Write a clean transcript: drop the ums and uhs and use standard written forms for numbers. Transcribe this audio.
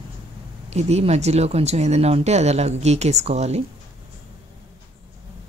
ఇది మధ్యలో కొంచెం ఏదైనా ఉంటే అది అలా గీకేసుకోవాలి.